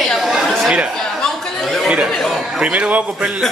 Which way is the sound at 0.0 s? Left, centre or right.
Centre.